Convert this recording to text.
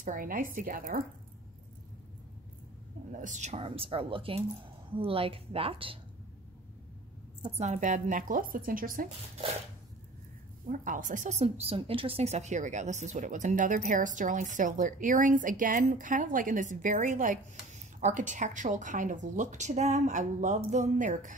Very nice together. And those charms are looking like that. That's not a bad necklace. That's interesting. Where else? I saw some interesting stuff. Here we go. This is what it was. Another pair of sterling silver earrings. Again, kind of like in this very like architectural kind of look to them. I love them. They're